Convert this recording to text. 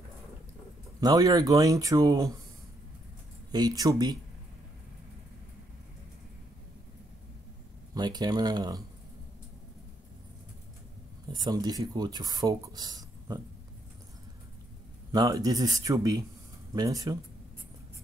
Now you are going to a 2B. My camera has some difficult to focus, but now this is 2B pencil.